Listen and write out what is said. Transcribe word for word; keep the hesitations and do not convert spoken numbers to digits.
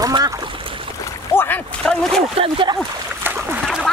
មកអូហានត្រូវមួយទៀតត្រូវមួយទៀត។